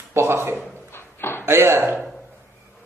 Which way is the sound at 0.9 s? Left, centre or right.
Left.